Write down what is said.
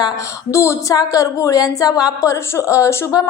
दूध, साखर, गूळ यांचा वापर शुभ.